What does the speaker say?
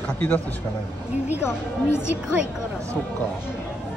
かき出すしかない。指が短いから。そっか。